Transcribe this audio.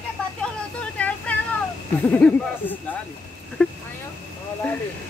Que pateó los dulces, Alfredo. Lali. Ayo. No, Lali.